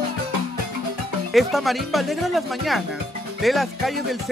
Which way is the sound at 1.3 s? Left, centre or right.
Centre.